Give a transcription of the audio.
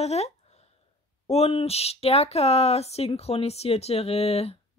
und stärker synchronisiertere.